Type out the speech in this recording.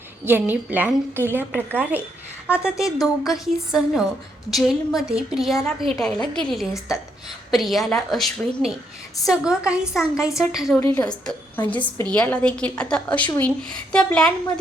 यांनी प्लॅन केल्याप्रकारे आता ते दोघंही जण जेलमध्ये प्रियाला भेटायला गेलेले असतात. प्रियाला अश्विनने सगळं काही सांगायचं ठरवलेलं असतं. म्हणजेच प्रियाला देखील आता अश्विन त्या प्लॅनमध्ये.